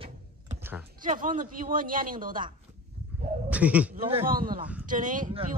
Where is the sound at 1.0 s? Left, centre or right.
Right.